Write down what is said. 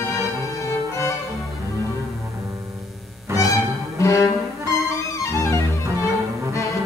(no speech)